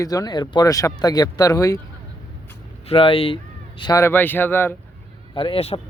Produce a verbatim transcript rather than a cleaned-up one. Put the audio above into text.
জন। এর পরের সপ্তাহে গ্রেপ্তার হই প্রায় সাড়ে বাইশ হাজার। আর এ সপ্তাহে।